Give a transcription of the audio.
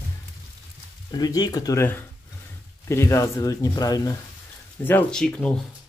Людей, которые перевязывают неправильно. Взял, чикнул.